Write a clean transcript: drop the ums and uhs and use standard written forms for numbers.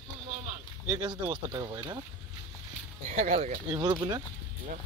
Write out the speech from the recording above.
এর কাছে তো বস্তার টাকা পাই না এই মুরব্বী না।